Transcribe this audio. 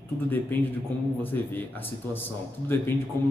Tudo depende de como você vê a situação. Tudo depende de como